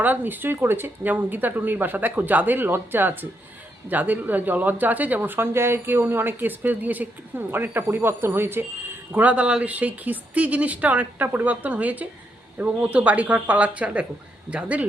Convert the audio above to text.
অপরাধ নিশ্চয়ই করেছে, যেমন গীতা টুনির বাসা। দেখো, যাদের লজ্জা আছে, যেমন সঞ্জয়কে উনি অনেক কেস ফেস দিয়েছে, অনেকটা পরিবর্তন হয়েছে। ঘোড়া দালালের সেই খিস্তি জিনিসটা অনেকটা পরিবর্তন হয়েছে এবং ও তো বাড়িঘর পালাচ্ছে। আর দেখো, যাদের